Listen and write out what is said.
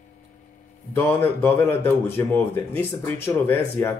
Dovela da uđem ovde. Nisam pričala o vezi.